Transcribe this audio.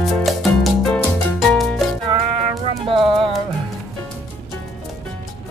Rumble.